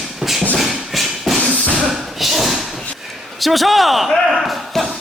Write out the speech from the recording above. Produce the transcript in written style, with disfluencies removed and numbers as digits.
15초!